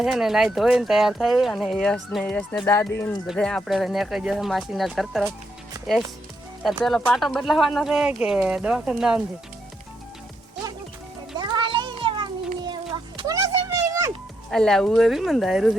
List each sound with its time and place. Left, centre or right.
0.0 s speech: centre
6.6 s speech: centre
11.3 s a sound: centre
14.5 s speech: centre